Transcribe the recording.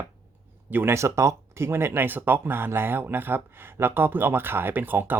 อยู่ในสต็อกทิ้งไว้ในสต็อกนานแล้วนะครับ แล้วก็เพิ่งเอามาขายเป็นของเก่า